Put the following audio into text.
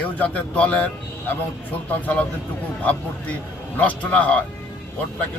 কেউ যাতে দলের এবং সুলতান সালাউদ্দিন টুকুর ভাবমূর্তি নষ্ট না হয়, ভোটটাকে।